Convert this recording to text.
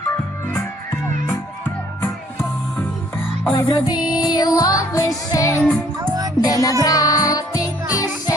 Ой, вродило вишень, де набрати кишень.